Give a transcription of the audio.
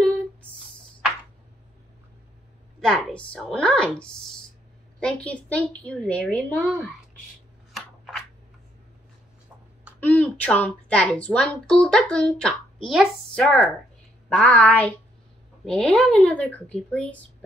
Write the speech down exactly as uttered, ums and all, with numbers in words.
Donuts. That is so nice. Thank you, thank you very much. Mmm, chomp. That is one cool duckling chomp. Yes, sir. Bye. May I have another cookie, please?